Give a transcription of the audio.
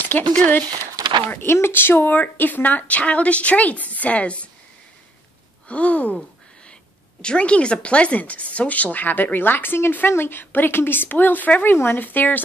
It's getting good. Are immature, if not childish traits, it says. Ooh. Drinking is a pleasant social habit, relaxing and friendly, but it can be spoiled for everyone if there's